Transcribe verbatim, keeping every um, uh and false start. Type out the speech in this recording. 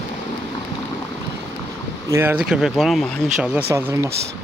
İleride köpek var ama inşallah saldırmaz.